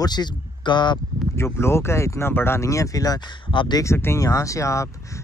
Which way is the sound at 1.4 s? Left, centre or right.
Left.